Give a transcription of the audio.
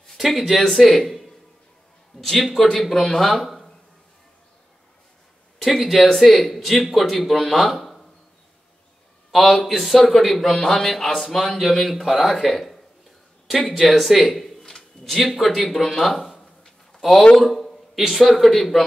ठीक जैसे जीव कोटि ब्रह्मा, ठीक जैसे जीव कोटि ब्रह्मा और ईश्वर कोटि ब्रह्मा में आसमान जमीन फराक है, ठीक जैसे जीव कोटि ब्रह्मा और ईश्वर कोटि ब्रह्मा।